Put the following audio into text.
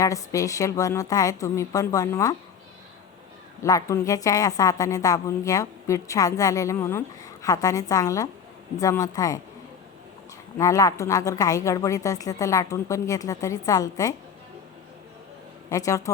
Special बनवत आहे, तुम्ही पण बनवा. लाटून घ्या चाय, असं हाताने दाबून घ्या. पीठ छान झालेलं म्हणून हाताने चांगलं जमत आहे ना. लाटून अगर घाई गडबडीत असले तर लाटून पण घेतलं तरी चालतंय. याच्यावर.